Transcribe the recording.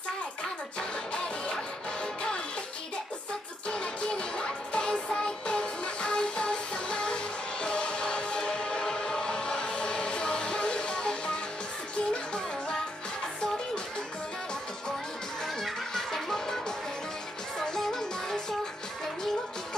さえ彼女のエリア。完璧で嘘つきな君は天才的なアイドル様。今日何食べた？好きな本は？遊びに行くならどこに行くの？でも食べてない、それは内緒。何を聞か